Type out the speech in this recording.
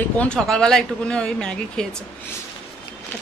কোন সকালবেলা একটুখানি ওই ম্যাগি খেয়েছে।